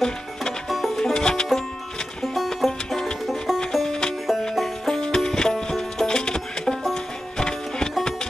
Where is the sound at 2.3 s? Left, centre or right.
Centre.